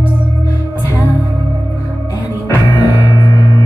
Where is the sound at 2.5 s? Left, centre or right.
Left.